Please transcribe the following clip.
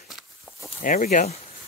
There we go.